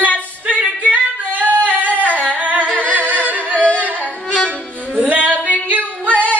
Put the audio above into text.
Let's stay together, loving you.